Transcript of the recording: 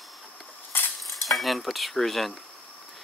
And then put the screws in.